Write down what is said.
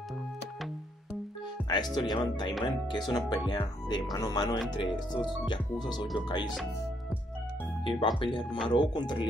A esto le llaman Taiman, que es una pelea de mano a mano entre estos yakuzas o yokais. Y va a pelear Marou contra el